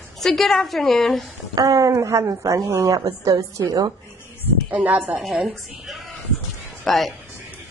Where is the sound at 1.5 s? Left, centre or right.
Right.